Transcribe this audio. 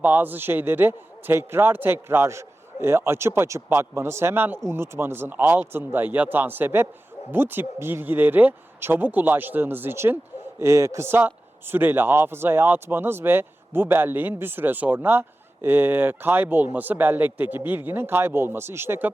Bazı şeyleri tekrar tekrar açıp açıp bakmanız, hemen unutmanızın altında yatan sebep bu tip bilgileri çabuk ulaştığınız için kısa süreli hafızaya atmanız ve bu belleğin bir süre sonra kaybolması, bellekteki bilginin kaybolması. İşte köpek.